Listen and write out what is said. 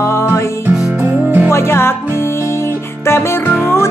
อยกูว่าอยากมีแต่ไม่รู้